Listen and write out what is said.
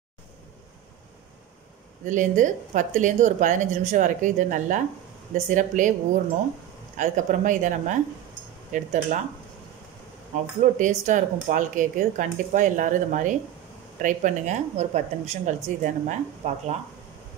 இதுலேருந்து 10லேருந்து ஒரு 15 நிமிஷம் வரைக்கும் இதை நல்லா இந்த சிரப்லேயே ஊறணும். அதுக்கப்புறமா இதை நம்ம எடுத்துடலாம். அவ்வளோ டேஸ்ட்டாக இருக்கும் பால் கேக்கு. கண்டிப்பாக எல்லோரும் இது மாதிரி ட்ரை பண்ணுங்கள். ஒரு 10 நிமிஷம் கழித்து இதை நம்ம பார்க்கலாம்.